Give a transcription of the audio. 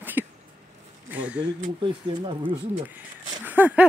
Organik yumurta isteyenler buyursun da.